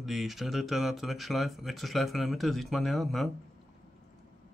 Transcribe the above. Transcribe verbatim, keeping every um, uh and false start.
Die Stelldrähte da wegzuschleifen in der Mitte, sieht man ja, ne?